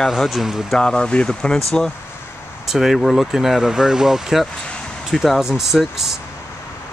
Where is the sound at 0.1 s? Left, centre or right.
Centre.